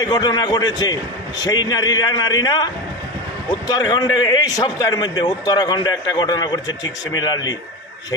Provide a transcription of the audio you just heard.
ঘটনা ঘটেছে, সেই নারীরা নারী না? উত্তরাখণ্ডে এই সপ্তাহের মধ্যে উত্তরাখণ্ডে একটা ঘটনা ঘটেছে ঠিক সিমিলারলি। সেই।